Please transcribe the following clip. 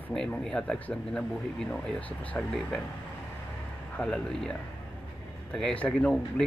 Nga imong ihatag sa kinabuhi, Ginoo, ayaw sa pasagdi ben. Hallelujah. Tagay sa Ginoo.